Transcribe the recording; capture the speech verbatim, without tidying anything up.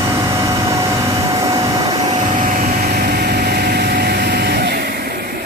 (no speech)